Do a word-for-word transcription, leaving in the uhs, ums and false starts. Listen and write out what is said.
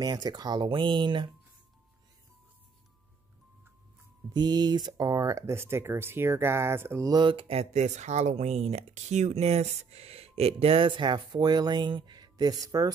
Romantic Halloween. These are the stickers here, guys. Look at this Halloween cuteness. It does have foiling. This first